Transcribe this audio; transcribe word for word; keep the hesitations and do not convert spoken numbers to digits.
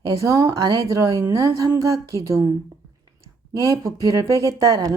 안에 들어있는 삼각기둥의 부피를 빼겠다라는.